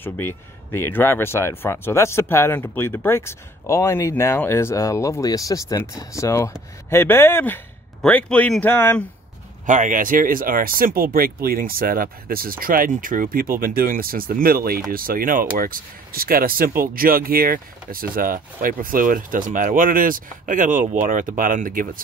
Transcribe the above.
Would be the driver's side front. So that's the pattern to bleed the brakes. All I need now is a lovely assistant. So, hey babe, brake bleeding time. All right guys, here is our simple brake bleeding setup. This is tried and true. People have been doing this since the Middle Ages, so you know it works. Just got a simple jug here. This is a wiper fluid, doesn't matter what it is. I got a little water at the bottom to give it